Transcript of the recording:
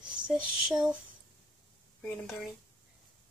This shelf, Random Pony.